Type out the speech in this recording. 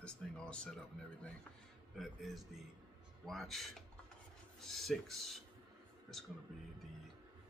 This thing all set up and everything. That is the Watch 6. That's going to be the